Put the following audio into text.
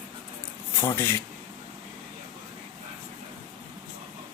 48.